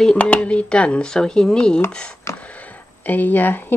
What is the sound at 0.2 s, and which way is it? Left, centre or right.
Speech, centre.